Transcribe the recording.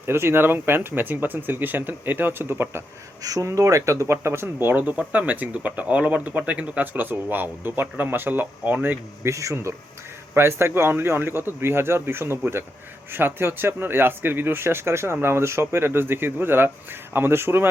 এটা হচ্ছে ইনার এবং প্যান্ট ম্যাচিং পাচ্ছেন সিল্কি শ্যান্টেন। এটা হচ্ছে দোপাট্টা, সুন্দর একটা দোপাট্টা পাচ্ছেন, বড় dupatta, matching dupatta, all over dupatta কিন্তু কাজ করা আছে। ওয়াও, দোপাট্টাটা মাশাআল্লাহ অনেক বেশি সুন্দর। প্রাইস থাকবে অনলি অনলি কত? 2290 টাকা। সাথে হচ্ছে আপনার এই আজকের ভিডিও শেষ কালেকশন। আমরা আমাদের শপের অ্যাড্রেস দেখিয়ে দিব, যারা আমাদের শোরুমে।